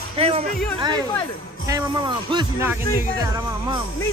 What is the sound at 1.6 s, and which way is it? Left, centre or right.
Speech, centre.